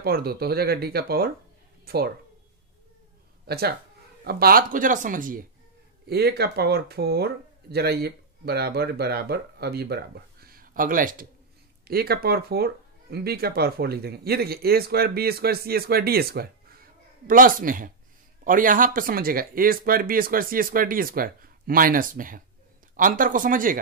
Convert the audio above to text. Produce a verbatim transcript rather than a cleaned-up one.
Power दो तो हो जाएगा डी का पावर फोर। अच्छा, अब बात को जरा समझिए, ए का पावर फोर जरा ये बराबर बराबर, अब ये बराबर, अगला स्टेप ए का power four B का पावर फोर लिख देंगे। ये देखिए A square B square C square D square plus में है, और यहां पे समझिएगा A square B square C square D square minus में है। अंतर को समझिएगा।